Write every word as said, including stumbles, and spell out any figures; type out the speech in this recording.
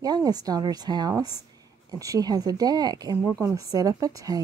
youngest daughter's house, and she has a deck, and we're gonna set up a table.